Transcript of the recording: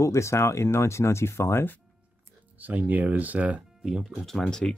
Bought this out in 1995, same year as the Automantiques